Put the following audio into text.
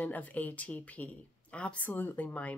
Of ATP. Absolutely mind.